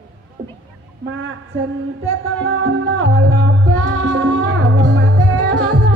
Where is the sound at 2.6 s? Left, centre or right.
Right.